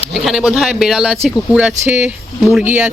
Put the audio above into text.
এখানে বোধহয় বেড়াল আছে, কুকুর আছে, মুরগি আছে।